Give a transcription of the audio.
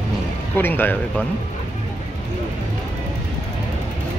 꿀인가요, 이건?